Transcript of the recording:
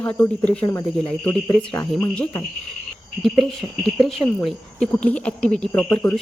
हा तो डिप्रेशनमध्ये गेला आहे, तो डिप्रेस्ड आहे. म्हणजे काय? डिप्रेशनमुळे ते कुठलीही ॲक्टिव्हिटी प्रॉपर करू.